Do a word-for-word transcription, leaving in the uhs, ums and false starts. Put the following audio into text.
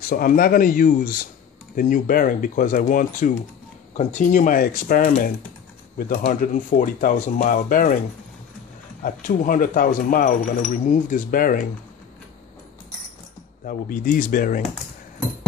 So I'm not gonna use the new bearing because I want to continue my experiment with the hundred forty thousand mile bearing. At two hundred thousand mile, we're gonna remove this bearing. That will be these bearing.